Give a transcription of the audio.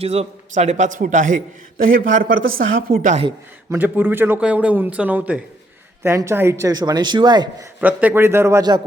जो 5.5 फूट आहे, तर हे फार फार तर 6 फूट आहे. म्हणजे पूर्वीचे लोक एवढे उंच नव्हते त्यांच्या हाईटच्या हिशोबाने. शिवाय प्रत्येक वेळी दरवाजा.